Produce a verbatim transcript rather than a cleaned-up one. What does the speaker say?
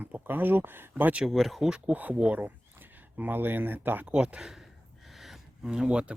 Покажу. Бачив верхушку хвору малини. Так, от. От.